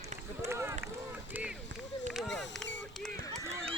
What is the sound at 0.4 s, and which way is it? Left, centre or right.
Run, centre.